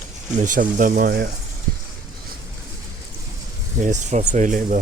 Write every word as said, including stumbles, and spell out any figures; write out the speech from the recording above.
നിശബ്ദമായ ഈസ്റ്റ് റഫയിലെ.